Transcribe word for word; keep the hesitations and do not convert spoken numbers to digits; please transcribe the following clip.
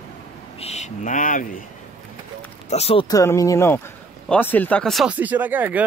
Ixi, nave. Tá soltando, meninão. Nossa, ele tá com a salsicha na garganta.